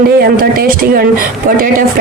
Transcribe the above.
ఎంతో టేస్టీగా potato fry.